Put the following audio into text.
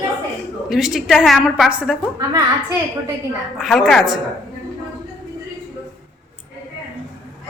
লিপস্টিকটা হ্যাঁ আমার পার্সে দেখো। আমার আছে ঠোঁটে কিনা। হালকা আছে।